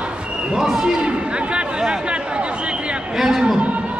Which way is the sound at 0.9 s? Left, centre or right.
Right.